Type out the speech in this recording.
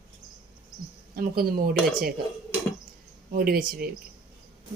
നമുക്കൊന്ന് മൂടി വെച്ചേക്കാം. മൂടി വെച്ച് വേവിക്കാം.